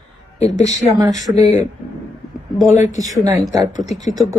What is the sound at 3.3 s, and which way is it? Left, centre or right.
Speech, centre.